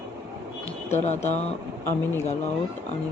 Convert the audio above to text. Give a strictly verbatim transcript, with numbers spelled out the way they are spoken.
तर आता आम्ही निघालो आहोत आणि.